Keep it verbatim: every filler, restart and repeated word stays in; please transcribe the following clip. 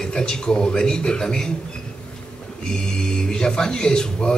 Está el chico Benítez también, y Villafañe es un jugador.